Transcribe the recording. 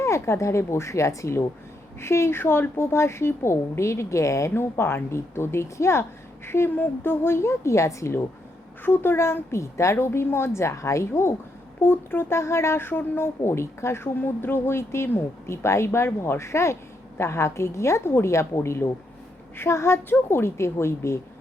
একাধারে বসিয়াছিল। সেই স্বল্পভাষী পৌঢ়ের জ্ঞান ও পাণ্ডিত্য দেখিয়া সে মুগ্ধ হইয়া গিয়াছিল। সুতরাং পিতার অভিমত যাহাই হউক, পুত্র তাহার আসন্ন পরীক্ষা সমুদ্র হইতে মুক্তি পাইবার ভরসায় তাহাকে গিয়া ধরিয়া পড়িল। সাহায্য করিতে হইবে।